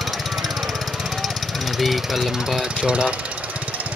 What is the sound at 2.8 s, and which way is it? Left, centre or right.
Speech, right.